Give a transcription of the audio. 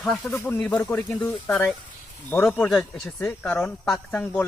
ঘাসটার উপর নির্ভর করে কিন্তু তারা বড় পর্যায়ে এসেছে। কারণ পাকচাং বলে।